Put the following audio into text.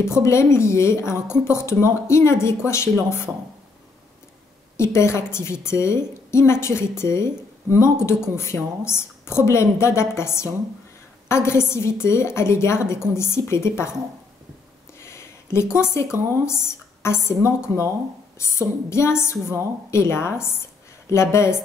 Problèmes liés à un comportement inadéquat chez l'enfant. Hyperactivité, immaturité, manque de confiance, problèmes d'adaptation, agressivité à l'égard des condisciples et des parents. Les conséquences à ces manquements sont bien souvent, hélas, la baisse